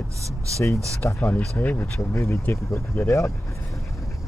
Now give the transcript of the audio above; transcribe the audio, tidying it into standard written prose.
Seeds stuck on his hair, which are really difficult to get out.